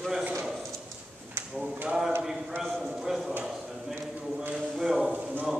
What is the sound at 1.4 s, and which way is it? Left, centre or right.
Drawer open or close, right.